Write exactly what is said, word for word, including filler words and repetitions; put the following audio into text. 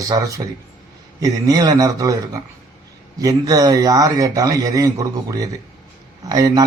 சரஸ்வதி. இது நீல நிறத்தில் இருக்கும். எந்த யார் கேட்டாலும் எதையும் கொடுக்கக்கூடியது. அது.